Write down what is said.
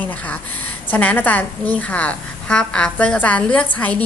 นะคะ ฉะนั้นอาจารย์นี่ค่ะ ภาพ after อาจารย์เลือกใช้